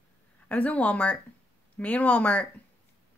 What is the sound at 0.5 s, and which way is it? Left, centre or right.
A woman's voice, left.